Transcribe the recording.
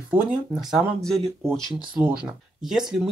Телефоне на самом деле очень сложно. Если мы